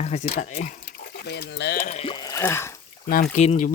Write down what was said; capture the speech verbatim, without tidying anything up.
ข้อยสิตักเองเป็นเลย น้ำกินอยู่.